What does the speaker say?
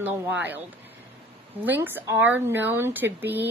The wild. Lynx are known to be